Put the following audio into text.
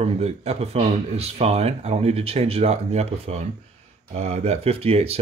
From the Epiphone is fine. I don't need to change it out in the Epiphone. That 58